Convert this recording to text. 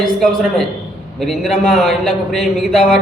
ఇసుక అవసరమే. మీరు ఇందిరమ్మ ఇళ్లకు ఫ్రీ, మిగతా వాటి.